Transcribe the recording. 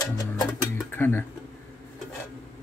You kind of.